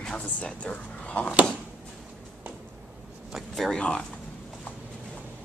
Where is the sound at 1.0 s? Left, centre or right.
Left.